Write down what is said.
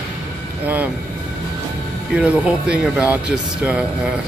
You know, the whole thing about just